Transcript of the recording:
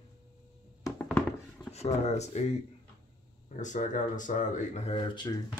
Size 8. Like I said, I got it in size 8.5 too.